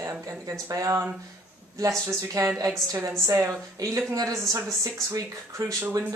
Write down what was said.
Against Bayonne, Leicester this weekend, Exeter, then Sale. Are you looking at it as a sort of a 6-week crucial window?